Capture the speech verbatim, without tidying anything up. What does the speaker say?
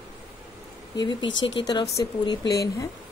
ये भी पीछे की तरफ से पूरी प्लेन है।